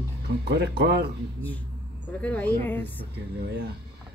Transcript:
Corre, corre. Colóquelo ahí. Porque le vaya.